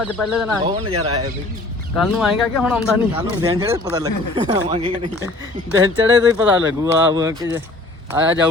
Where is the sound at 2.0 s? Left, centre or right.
Centre.